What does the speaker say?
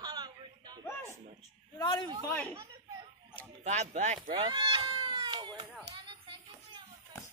You're not even fighting. Fight back, bro.